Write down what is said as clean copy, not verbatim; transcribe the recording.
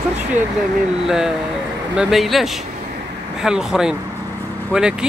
فكرتش فيها يعني ما مايلاش بحال الآخرين، ولكن.